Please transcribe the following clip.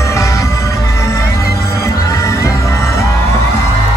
(no speech)